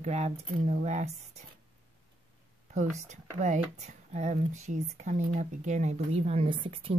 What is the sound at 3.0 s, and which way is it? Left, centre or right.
Speech, right.